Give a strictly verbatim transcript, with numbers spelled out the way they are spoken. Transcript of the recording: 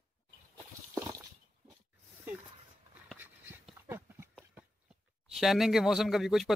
Shining के मौसम का भी कुछ पता।